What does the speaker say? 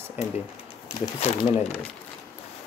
And the fisheries managers.